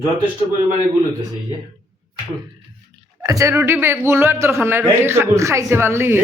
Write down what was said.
যথেষ্ট পরিমাণে গুল হইতেছে এই যে। আচ্ছা, রুটি গুলো আর দরকার নাই, রুটি খাইতে পারলি।